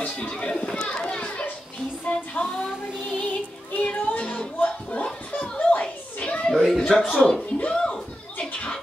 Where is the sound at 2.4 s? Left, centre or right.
Centre.